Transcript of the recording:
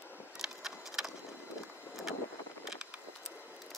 (no speech)